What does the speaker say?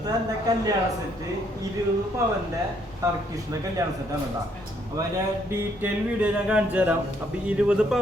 എന്റെ കല്യാണ സെറ്റ് 20 പവന്റെ ടർക്കിഷിന്റെ കല്യാണ സെറ്റാണ് കേട്ടോ. അപ്പൊ അതിന്റെ ഡീറ്റെയിൽ വീഡിയോ ഞാൻ കാണിച്ചു തരാം. അപ്പൊ 20